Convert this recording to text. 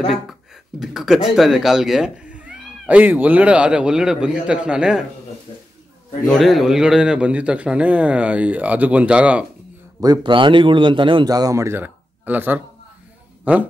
ಬೆಕ್ಕು ಕಚ್ತಾ ಇದೆ ಕಾಲ್ಗೆ. ಒಳಗಡೆ, ಅದೇ ಒಳಗಡೆ ಬಂದಿದ ತಕ್ಷಣನೇ ನೋಡಿ, ಇಲ್ಲಿ ಒಳಗಡೆನೆ ಬಂದಿದ ತಕ್ಷಣನೇ ಅದಕ್ಕೊಂದು ಜಾಗ, ಬರೀ ಪ್ರಾಣಿಗಳಿಗಂತಾನೆ ಒಂದು ಜಾಗ ಮಾಡಿದ್ದಾರೆ ಅಲ್ಲ ಸರ್? ಹಾಂ.